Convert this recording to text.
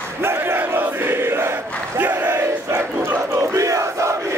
Nekem az élet, gyere és megmutatom, mi az, ami.